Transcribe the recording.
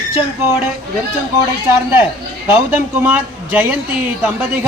விருச்சங்கோடை சார்ந்த கௌதம் குமார் ஜெயந்தி தம்பதிகள்.